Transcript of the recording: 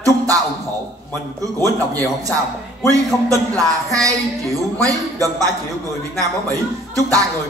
Chúng ta ủng hộ, mình cứ của ít lòng nhiều không sao. Quy không tin là 2 triệu mấy, gần 3 triệu người Việt Nam ở Mỹ, chúng ta người.